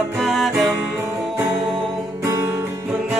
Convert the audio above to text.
Padamu.